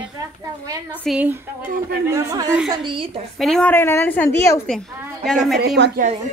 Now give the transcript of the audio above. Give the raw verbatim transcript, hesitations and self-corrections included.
Está bueno. Sí. Está bueno. Vamos a dar sandillitas. Venimos a regalar sandía a usted. Ya nos metimos. Aquí adentro.